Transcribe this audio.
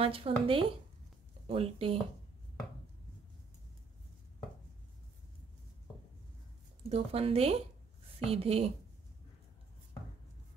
5 फंदे उल्टे, 2 फंदे सीधे।